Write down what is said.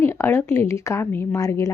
अडकलेली कामे मार्गी.